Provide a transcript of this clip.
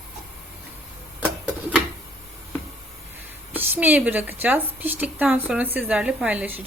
Pişmeye bırakacağız. Piştikten sonra sizlerle paylaşacağım.